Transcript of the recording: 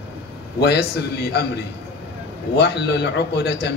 ويسر لي أمري واحلل عقدة.